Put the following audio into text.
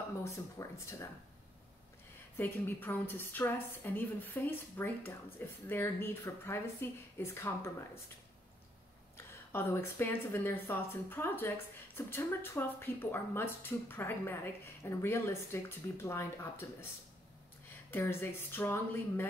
Utmost importance to them. They can be prone to stress and even face breakdowns if their need for privacy is compromised. Although expansive in their thoughts and projects, September 12th people are much too pragmatic and realistic to be blind optimists. There is a strongly